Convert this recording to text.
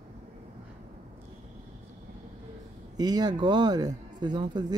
E agora, vocês vão fazer